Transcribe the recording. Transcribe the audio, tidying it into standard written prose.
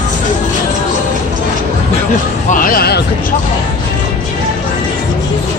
아, 아니야, 그 차.